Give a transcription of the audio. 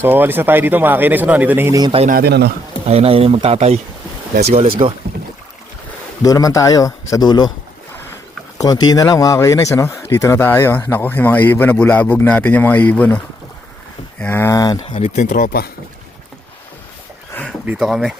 So alis na tayo dito, mga kainags, ano? Dito na hinihintay natin, ano. Ayun na, ayun yung magtatay. Let's go, let's go. Doon naman tayo sa dulo. Konti na lang, mga kainags, ano. Dito na tayo. Nako, yung mga ibon, nabulabog natin yung mga ibon, no. Yan, andito yung tropa. Dito kami.